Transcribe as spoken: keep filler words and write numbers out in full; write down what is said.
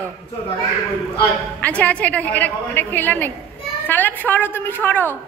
আচ্ছা আচ্ছা, এটা এটা এটা খেলা নেই। সালাম সরো, তুমি সরো।